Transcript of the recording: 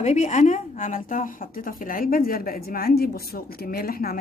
حبايبي أنا عملتها وحطيتها في العلبة دي، علبة قديمة عندي. بصوا الكمية اللي إحنا عملناها.